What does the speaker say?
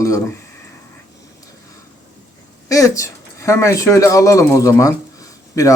Alıyorum. Evet. Hemen şöyle alalım o zaman.